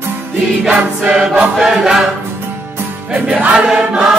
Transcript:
Die ganze Woche lang, wenn wir alle mal.